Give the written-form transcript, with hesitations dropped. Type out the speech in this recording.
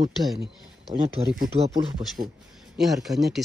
Muda ini, tahunnya 2020 bosku. Ini harganya di